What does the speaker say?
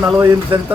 48 చరిత్ర.